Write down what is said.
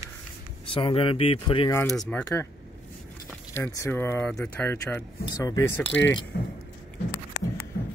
So I'm going to be putting on this marker into the tire tread. So basically,